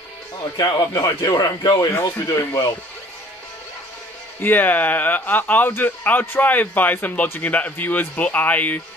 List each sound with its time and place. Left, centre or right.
0.4 s speech: left
2.2 s speech: left
4.4 s speech: left